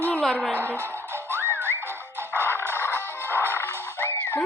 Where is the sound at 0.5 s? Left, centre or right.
Right.